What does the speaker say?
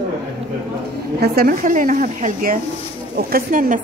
هسه من خليناها بحلقة وقسنا.